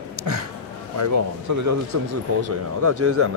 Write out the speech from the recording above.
我讲，这个就是政治口水啊！我倒觉得这样的。